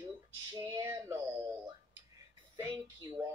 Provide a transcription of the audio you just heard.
Channel. Thank you all.